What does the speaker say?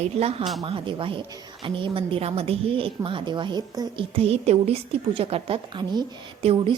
साईडला हा महादेव आहे आणि मंदिरामध्येही एक महादेव आहे. तर इथंही तेवढीच ती पूजा करतात आणि तेवढीच.